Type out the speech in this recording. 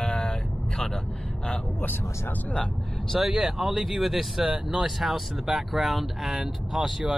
Kinda. Oh, that's a nice house, look at that. So yeah, I'll leave you with this nice house in the background and pass you